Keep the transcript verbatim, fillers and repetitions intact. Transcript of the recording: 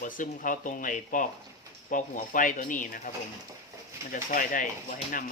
บ่ซึมเข้าตรงไอ้ปอกปอกหัวไฟตัวนี้นะครับผม มันจะช่วยได้ว่าให้น้ำ